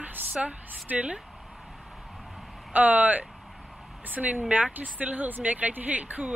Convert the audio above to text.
Så stille. Og sådan en mærkelig stilhed, som jeg ikke rigtig helt kunne.